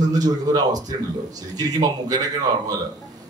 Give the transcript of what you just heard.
നിന്ന് ചോദിക്കുന്ന ഒരു അവസ്ഥയുണ്ടല്ലോ. ശരിക്കും എനിക്ക് മമ്മൂക്കനൊക്കെയാണ് ഓർമ്മ.